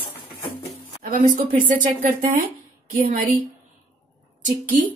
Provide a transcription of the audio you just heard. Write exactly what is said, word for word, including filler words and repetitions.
अब हम इसको फिर से चेक करते हैं कि हमारी चिक्की।